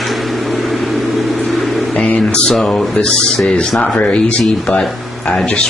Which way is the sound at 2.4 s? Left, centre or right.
Centre.